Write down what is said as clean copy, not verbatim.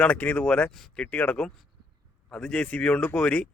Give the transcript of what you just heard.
കണക്കിന് ഇതുപോലെ കെട്ടി കിടക്കും. അത് JCB കൊണ്ട് കോരി.